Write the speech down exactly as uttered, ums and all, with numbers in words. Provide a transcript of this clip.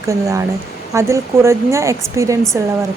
ക്കുന്നതാണ്. അതിൽ കുറഞ്ഞ എക്സ്പീരിയൻസ് ഉള്ളവർക്ക്.